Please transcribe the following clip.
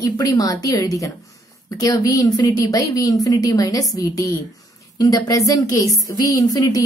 இப்படி மாத்தி எழுதிக்கணும். ஓகேவா? V infinity by V infinity minus VT. இந்த present case V infinity.